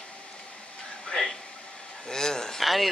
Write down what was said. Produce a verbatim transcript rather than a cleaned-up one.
Ugh. I need.